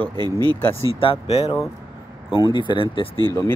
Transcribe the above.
En mi casita, pero con un diferente estilo.